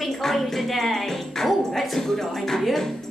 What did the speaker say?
Coins a day. Oh, that's a good idea.